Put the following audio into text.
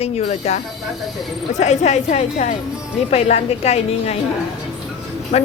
ยังอยู่เหรอจ๊ะ ใช่ใช่ใช่ใช่นี่ไปร้านใกล้ๆนี่ไง มัน